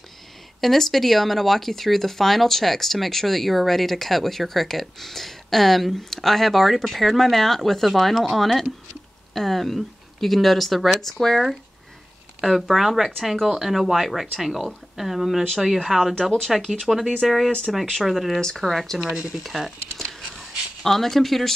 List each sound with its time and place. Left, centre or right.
0.6 s speech: centre
16.2 s speech: centre
18.9 s speech: right
19.4 s speech: centre
20.0 s writing: centre